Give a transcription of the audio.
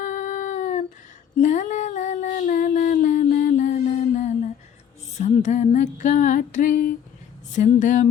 லா லா லா லா லா லா லா லா லா லா லா. சந்தன காற்றே.